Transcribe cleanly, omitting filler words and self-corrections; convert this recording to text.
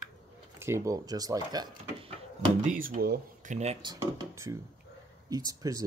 Cable just like that. And then these will connect to each position.